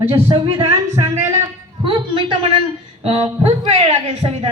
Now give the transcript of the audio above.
म्हणजे संविधान सांगायला खूप, मी तर म्हणन खूप वेळ लागेल संविधान.